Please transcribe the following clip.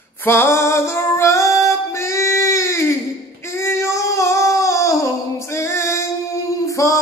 Father, wrap me in your arms and